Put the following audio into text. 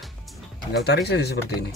Tinggal tarik saja seperti ini.